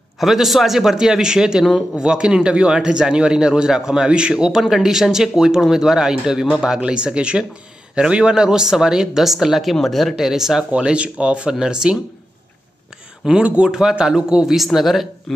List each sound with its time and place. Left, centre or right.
0.2 s a man's voice: centre
10.7 s speech: right
13.2 s a man's voice: centre